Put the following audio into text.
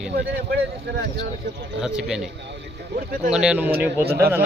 చచ్చిపోయినాయి. ఇంకా నేను మునిగిపోతుంటే నన్ను.